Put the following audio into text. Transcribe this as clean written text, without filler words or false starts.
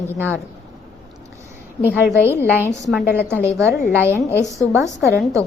வழங்கினார். நிகழ்வை லயன்ஸ் மண்டல தலைவர் லயன் எஸ். சுபாஸ்கரன்.